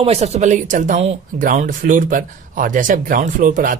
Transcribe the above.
मैं सबसे पहले चलता हूँ ग्राउंड फ्लोर पर, और जैसे आप ग्राउंड फ्लोर पर आते